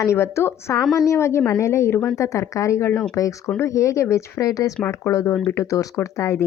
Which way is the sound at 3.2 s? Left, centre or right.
Left.